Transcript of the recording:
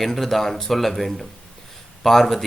என்றுதான் சொல்ல வேண்டும். பார்வதி.